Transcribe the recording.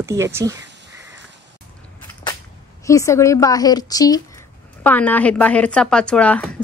होती याची. ही सगळी बाहेरची पानं आहेत, बाहेरचा पाचोळा.